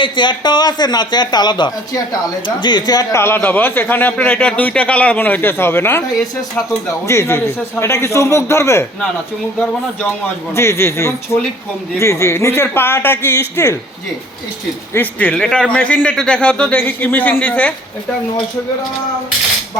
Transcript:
এই চেয়ারটাও আছে না চেয়ারটা আলাদা? চেয়ারটা আলাদা। জি, চেয়ারটা আলাদা বস। এখানে আপনার এটা দুইটা কালার মনে হইতেছে হবে না? এটা এসএস হাতল দাও। জি। এটা কি চুম্বক ধরবে? না না, চুমুক ধরবো না, জং আসবো না। জি। এবং সলিড ফোম দিয়ে করা। জি। নিচের পায়াটা কি স্টিল? জি, স্টিল। স্টিল। এটার মেশিনটা একটু দেখাও তো দেখি কি মেশিন দিছে। এটা 900 গ্রাম।